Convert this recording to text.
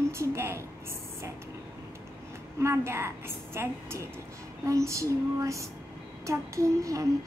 Today, said Mother said Doody when she was tucking him.